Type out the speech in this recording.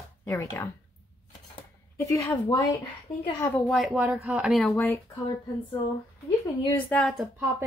There we go. If you have white, I think I have a white watercolor, I mean a white color pencil. You can use that to pop